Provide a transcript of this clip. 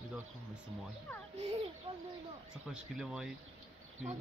نگاه کن، مثل ماهی. چه خوشگله ماهی.